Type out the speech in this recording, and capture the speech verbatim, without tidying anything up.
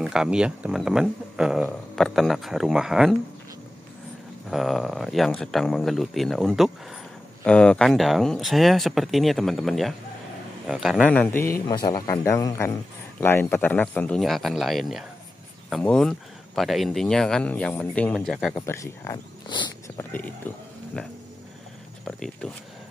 Kami ya teman-teman, eh, peternak rumahan eh, yang sedang menggeluti. Nah, untuk eh, kandang saya seperti ini ya teman-teman ya, eh, karena nanti masalah kandang kan lain peternak tentunya akan lain ya. Namun pada intinya kan yang penting menjaga kebersihan seperti itu. Nah, seperti itu.